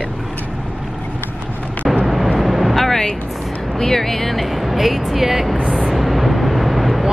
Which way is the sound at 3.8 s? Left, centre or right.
Centre.